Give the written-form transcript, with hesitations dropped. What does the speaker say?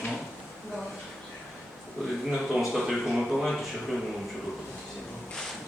Да. Не готовий сказати, в якому еквіваленті, чи гривному, чи долару.